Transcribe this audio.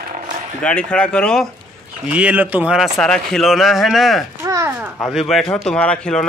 गाड़ी खड़ा करो। ये लो तुम्हारा सारा खिलौना है ना। हाँ। अभी बैठो, तुम्हारा खिलौना।